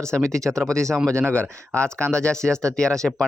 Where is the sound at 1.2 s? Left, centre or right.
Left.